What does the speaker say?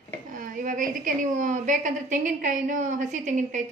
ಇವಾಗ ಇದಕ್ಕೆ ನೀವು ಬೇಕಂದರೆ ತೆಂಗಿನಕಾಯಿನೂ, ಹಸಿ ತೆಂಗಿನಕಾಯಿ.